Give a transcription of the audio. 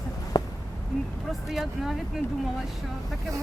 Просто я навіть не думала, що таке.